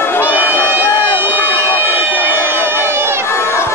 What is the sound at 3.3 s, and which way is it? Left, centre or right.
Crowd, left.